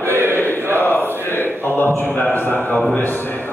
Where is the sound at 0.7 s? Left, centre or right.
Left.